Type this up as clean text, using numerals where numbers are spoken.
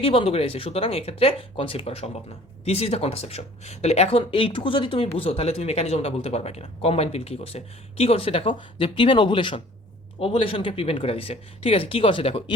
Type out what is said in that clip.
বন্ধ করে দিয়েছে, সুতরাং এক্ষেত্রে কনসিভ করা সম্ভব না। This is the contraception. তাহলে এখন এইটুকু যদি তুমি বুঝো, তাহলে তুমি মেকানিজমটা বলতে পারবে কিনা। কম্বাইন পিল কী করছে, কি করছে দেখো, যে প্রিভেন্ট ওভুলেশন, ওভুলেশনকে প্রিভেন্ট করে দিছে, ঠিক আছে। কি করছে দেখো,